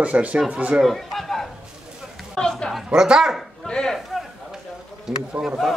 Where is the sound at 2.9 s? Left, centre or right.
Centre.